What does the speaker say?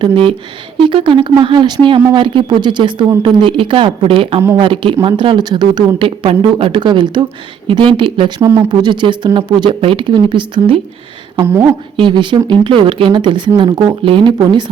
ఉంటుంది. ఇక కనక మహాలక్ష్మి అమ్మవారికి పూజ చేస్తూ ఉంటుంది. ఇక అప్పుడే అమ్మవారికి మంత్రాలు చదువుతూ ఉంటే పండు అటుగా వెళ్తూ, ఇదేంటి లక్ష్మమ్మ పూజ చేస్తున్న పూజ బయటికి వినిపిస్తుంది, అమ్మో ఈ విషయం ఇంట్లో ఎవరికైనా తెలిసిందనుకో లేనిపోని.